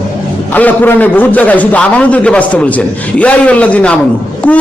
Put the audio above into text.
আল্লাহ কোরআনে বহুত জায়গায় শুধু আমানুদেরকে বাঁচতে বলেছেন, ইয়া আইয়ুহাল্লাযিনা আমানু কু।